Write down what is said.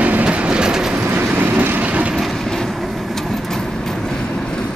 (no speech)